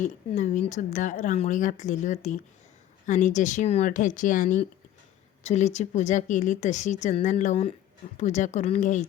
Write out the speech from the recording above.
नवीनसुद्धा रांगोळी घातलेली होती. आणि जशी उंबरठ्याची आणि चुलीची पूजा केली तशी चंदन लावून पूजा करून घ्यायची.